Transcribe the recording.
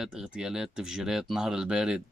اغتيالات، تفجيرات، نهر البارد.